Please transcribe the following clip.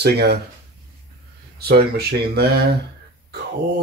Singer sewing machine there.